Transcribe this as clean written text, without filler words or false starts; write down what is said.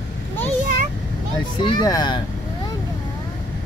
Mayor. I see that.